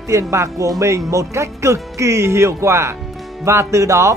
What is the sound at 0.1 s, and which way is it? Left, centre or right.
Speech, right.